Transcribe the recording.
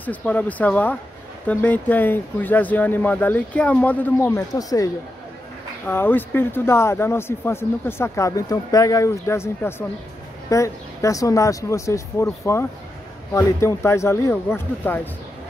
Vocês podem observar, também tem com os desenhos animados ali, que é a moda do momento, ou seja, o espírito da nossa infância nunca se acaba. Então pega aí os desenhos personagens que vocês foram fã. Olha, tem um Tais ali, eu gosto do Tais.